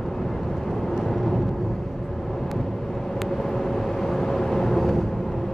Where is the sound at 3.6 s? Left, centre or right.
Centre.